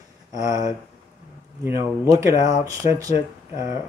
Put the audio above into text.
You know, look it out, sense it.